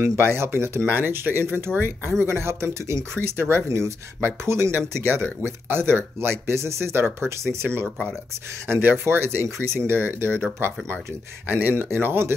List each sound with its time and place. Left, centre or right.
0.2 s speech: right
3.6 s speech: right
4.2 s speech: right
11.4 s speech: right